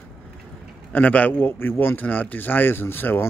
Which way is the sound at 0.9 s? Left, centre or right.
Left.